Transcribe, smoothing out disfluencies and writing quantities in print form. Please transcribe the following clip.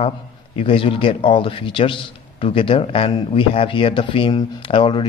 You guys will get all the features together. And we have here the film. I already